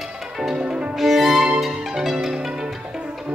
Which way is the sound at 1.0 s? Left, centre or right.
Centre.